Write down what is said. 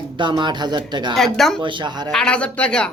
একদম 8,000 টাকা। একদম পয়সা হারায় 8,000 টাকা।